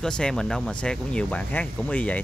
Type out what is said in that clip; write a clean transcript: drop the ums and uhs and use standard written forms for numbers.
Có xe mình đâu mà xe của nhiều bạn khác thì cũng y vậy.